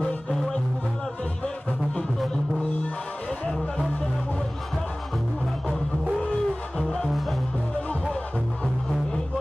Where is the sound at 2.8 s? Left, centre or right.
Left.